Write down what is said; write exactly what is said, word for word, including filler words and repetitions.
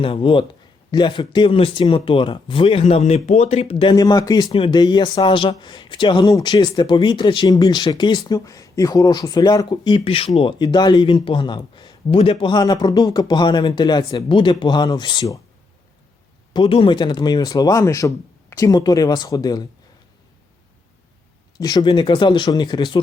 Вот. Для ефективності мотора. Вигнав непотріб, де нема кисню, де є сажа, втягнув чисте повітря, чим більше кисню і хорошу солярку, і пішло. І далі він погнав. Буде погана продувка, погана вентиляція, буде погано все. Подумайте над моїми словами, щоб ті мотори у вас ходили. І щоб ви не казали, що в них ресурс.